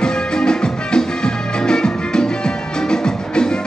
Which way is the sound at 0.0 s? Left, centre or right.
Centre.